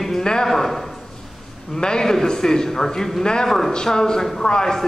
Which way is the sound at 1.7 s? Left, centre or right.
Centre.